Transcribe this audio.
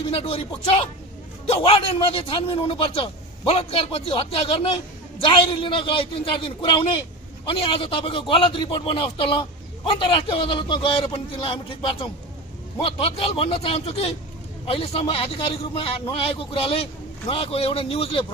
बिना डोरी पुग्छ? त्यो वार्डेनमाथि छानबिन हुनुपर्छ। बलात्कारपछि हत्या गर्ने, जाहेरी लिनको लागि 3-4 दिन कुराउने, अनि आज तपाईँको गलत रिपोर्ट बनाओस् त ल, अन्तर्राष्ट्रिय अदालतमा गएर पनि तिनलाई हामी ठिक पार्छौँ। म तत्काल भन्न चाहन्छु कि अहिलेसम्म आधिकारिक रूपमा नआएको कुराले, नआएको एउटा न्युजले।